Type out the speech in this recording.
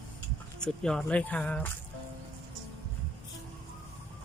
สุดยอดเลยครับ